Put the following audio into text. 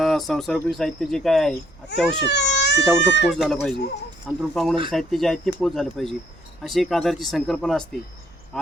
संसारोपयोगी साहित्य जे काय आहे अत्यावश्यक, ते ताबडतोब पोच झालं पाहिजे. अंथरूण पांघरुणाचं साहित्य जे आहे ते पोच झालं पाहिजे. अशी एक आधारची संकल्पना असते.